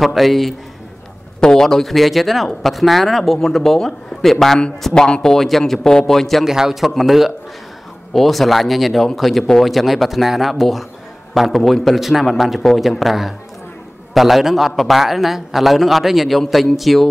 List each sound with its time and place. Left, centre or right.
0.0 s speech: centre
1.4 s a man's voice: centre
6.4 s a man's voice: centre